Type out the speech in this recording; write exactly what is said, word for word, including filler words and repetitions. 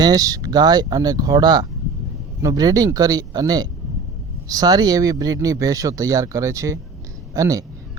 ભેંસ, ગાય અને ઘોડાનું બ્રીડિંગ કરી અને સારી એવી બ્રીડની ભેંસો તૈયાર કરે છે અને.